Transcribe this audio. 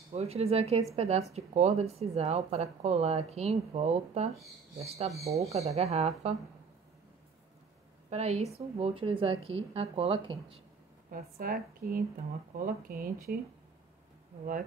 Vou utilizar aqui esse pedaço de corda de sisal para colar aqui em volta desta boca da garrafa. Para isso, vou utilizar aqui a cola quente. Passar aqui então a cola quente, colar.